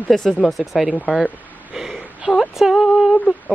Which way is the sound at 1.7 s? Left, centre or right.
Centre.